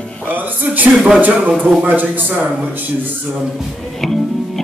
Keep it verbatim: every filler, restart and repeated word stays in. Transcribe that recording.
Uh, this is a tune by a gentleman called Magic Sam, which is... Um,